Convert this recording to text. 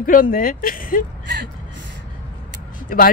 그렇네. 말.